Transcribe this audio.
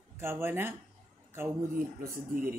കവന കൗമുദിയിൽ പ്രസിദ്ധീകരിച്ചു.